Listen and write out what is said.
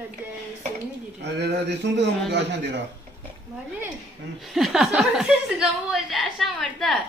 ཨ་རེད་ར་དེ་སུམ་མདོ་སྒམ་པོ་གི་ཨ་ཞང་དེ་ར། མ་རེད། སུམ་མདོ་སྒམ་པོ་ཨ་ཞང་མ་རེད་ད།